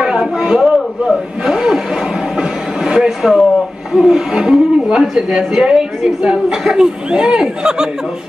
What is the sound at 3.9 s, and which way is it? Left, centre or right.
Speech, centre.